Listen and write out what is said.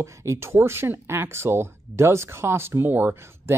A torsion axle does cost more than